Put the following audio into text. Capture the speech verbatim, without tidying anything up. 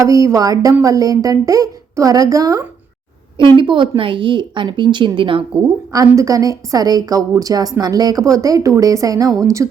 అవి వాడడం వల్ల ఏంటంటే త్వరగా ఎండిపోతున్నాయి అనిపించింది నాకు. అందుకనే సరే ఇక ఊడ్చేస్తున్నాను, లేకపోతే టూ డేస్ అయినా ఉంచు.